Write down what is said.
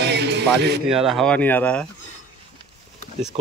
बारिश नहीं आ रहा, हवा नहीं आ रहा है। इसको।